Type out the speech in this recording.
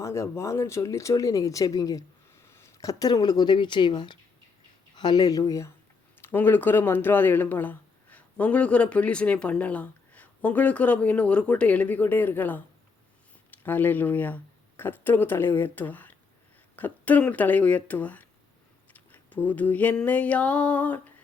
வாங்க வாங்கன்னு சொல்லி சொல்லி நீங்கள் ஜெபிங்க. கர்த்தர் உங்களுக்கு உதவி செய்வார். ஹல்லேலூயா. உங்களுக்கு ஒரு மந்திரவாதம் எழும்பலாம், உங்களுக்கு ஒரு பில்லிசுனை பண்ணலாம், உங்களுக்கு ஒரு இன்னும் ஒரு கூட்டம் எழும்பிக்கொண்டே இருக்கலாம். ஹல்லேலூயா. கர்த்தர் உங்கள் தலையை உயர்த்துவார். கர்த்தர் உங்கள் தலையை உயர்த்துவார். புது எண்ணெயால்.